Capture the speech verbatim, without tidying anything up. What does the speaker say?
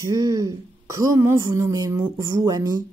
Dieu, comment vous nommez-vous, ami?